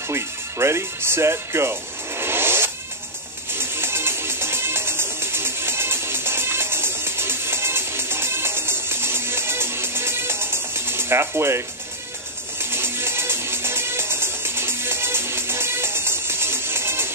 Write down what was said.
Complete. Ready, set, go. Halfway.